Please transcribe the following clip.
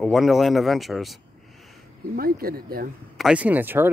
Wonderland Adventures. He might get it down. I seen a chart.